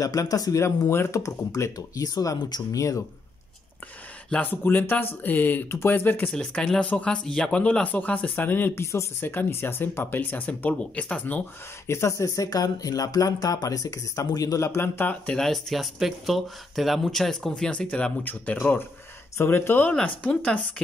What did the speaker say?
La planta se hubiera muerto por completo y eso da mucho miedo. Las suculentas, tú puedes ver que se les caen las hojas y ya cuando las hojas están en el piso se secan y se hacen papel, se hacen polvo. Estas no, estas se secan en la planta, parece que se está muriendo la planta, te da este aspecto, te da mucha desconfianza y te da mucho terror. Sobre todo las puntas que